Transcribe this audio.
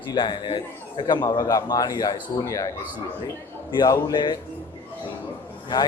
ကြည့်လိုက်ရင်လည်းထက်ကမာဘက်ကမှားနေတာစိုးနေတာလည်းရှိတယ်လေ။ဒီဟာဦးလည်းဒီအများ